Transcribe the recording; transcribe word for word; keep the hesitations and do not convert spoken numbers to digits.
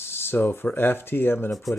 So for F T, I'm gonna put